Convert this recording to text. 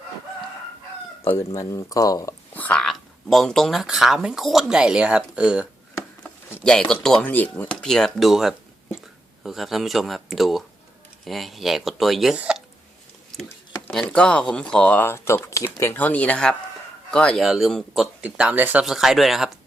ปืนมันก็ขาบอกตรงนะขาแม่งโคตรใหญ่เลยครับ เออ ใหญ่กว่าตัวมันอีกพี่ครับดูครับ ดูครับท่านผู้ชมครับดู เนี่ยใหญ่กว่าตัวเยอะ งั้นก็ผมขอจบคลิปเพียงเท่านี้นะครับ ก็อย่าลืมกดติดตามและ Subscribe ด้วยนะครับ